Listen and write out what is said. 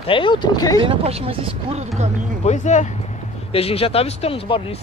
Até eu trinquei. Bem na parte mais escura do caminho. Pois é. E a gente já tava escutando uns barulhos.